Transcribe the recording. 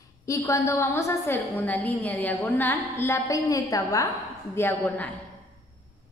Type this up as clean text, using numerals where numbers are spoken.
Y cuando vamos a hacer una línea diagonal, la peineta va diagonal.